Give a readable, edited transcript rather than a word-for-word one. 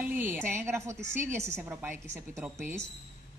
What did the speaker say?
Σε έγγραφο της ίδιας της Ευρωπαϊκής Επιτροπής.